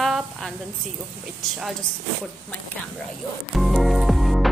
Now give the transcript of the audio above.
Up and then see you. Wait, I'll just put my camera here.